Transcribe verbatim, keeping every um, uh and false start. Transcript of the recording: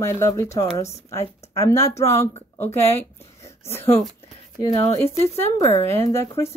My lovely Taurus. I, I'm not drunk, okay? So, you know, it's December and the Christmas.